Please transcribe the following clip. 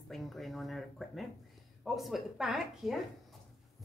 Lindgren on our equipment. Also at the back here,